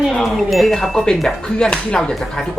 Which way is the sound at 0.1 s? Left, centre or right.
Centre.